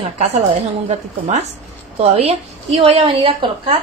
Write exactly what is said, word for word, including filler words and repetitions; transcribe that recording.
En la casa la dejan un ratito más todavía. Y voy a venir a colocar.